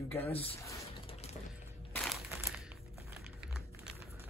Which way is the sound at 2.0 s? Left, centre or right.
Centre.